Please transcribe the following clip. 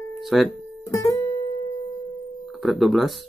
Slide ke fret 12.